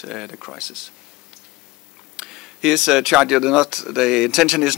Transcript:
the crisis. Here's a chart. The intention is